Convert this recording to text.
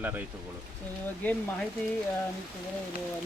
ಎಲ್ಲ ರೈತರುಗಳು. ಸೊ ಇವಾಗ ಏನು ಮಾಹಿತಿ ನೀಡ್ತಿದ್ದಾರೆ ಇವರು.